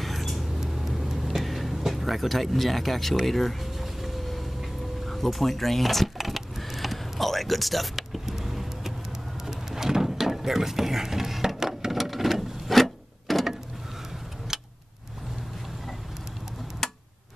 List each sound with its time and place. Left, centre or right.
0.0 s a sound: centre
0.6 s vehicle: centre
1.9 s speech: centre
4.0 s music: centre
5.0 s a sound: centre
8.4 s vehicle: centre
9.5 s mechanisms: centre
11.9 s printer: centre
14.5 s vehicle: centre
16.8 s tick-tock: centre